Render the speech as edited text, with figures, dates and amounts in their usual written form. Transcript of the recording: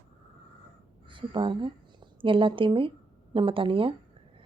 So பாருங்கள், எல்லாத்தையுமே நம்ம தனியாக.